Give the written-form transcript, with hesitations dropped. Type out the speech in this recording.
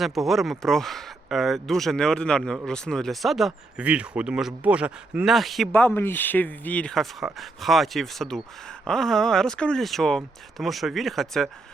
Поговоримо про дуже неординарну рослину для сада вільху. Думаєш, боже, нахіба мені ще вільха в хаті, в саду? Ага, я розкажу для чого. Тому що вільха — це.